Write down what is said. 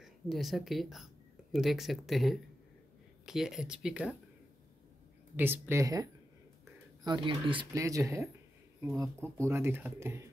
जैसा कि आप देख सकते हैं कि ये HP का डिस्प्ले है और ये डिस्प्ले जो है वो आपको पूरा दिखाते हैं।